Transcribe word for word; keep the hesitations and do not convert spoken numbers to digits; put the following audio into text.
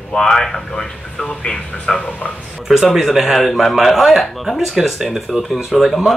Why I'm going to the Philippines for several months. For some reason I had it in my mind, oh yeah, I'm just gonna stay in the Philippines for like a month.